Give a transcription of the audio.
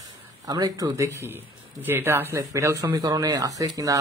আমরা একটু দেখি যে এটা আসলে পেডাল সমীকরণে আছে কিনা।